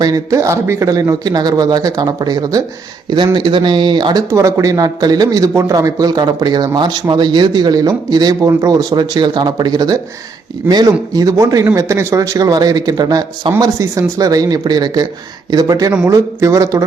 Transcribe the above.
பயணித்து அரபிக்கடலை நோக்கி நகர்வதாக காணப்படுகிறது. இதனை அடுத்து வரக்கூடிய நாட்களிலும் இது போன்ற அமைப்புகள் காணப்படுகிறது. மார்ச் மாத இறுதிகளிலும் இதே போன்ற ஒரு சுழற்சிகள் காணப்படுகிறது. மேலும் இது போன்ற இன்னும் எத்தனை சுழற்சிகள் வர இருக்கின்றன, சம்மர் சீசன்ஸில் ரெயின் எப்படி இருக்கு, இதை பற்றியான முழு விவரத்துடன்.